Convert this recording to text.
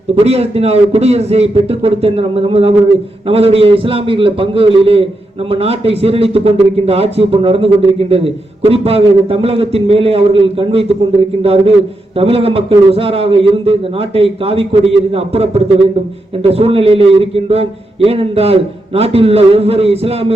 குடியரசை பெற்றுக் கொடுத்த இந்த நமதுடைய இஸ்லாமியர்கள் பங்குகளிலே நம்ம நாட்டை சீரழித்துக் கொண்டிருக்கின்ற ஆட்சி இப்போ நடந்து கொண்டிருக்கின்றது. குறிப்பாக இந்த தமிழகத்தின் மேலே அவர்கள் கண் வைத்துக் கொண்டிருக்கின்றார்கள். தமிழக மக்கள் உஷாராக இருந்து இந்த நாட்டை காவிக்கொடியிலிருந்து அப்புறப்படுத்த வேண்டும் என்ற சூழ்நிலையிலே இருக்கின்றோம். ஏனென்றால் நாட்டில் உள்ள ஒவ்வொரு இஸ்லாமிய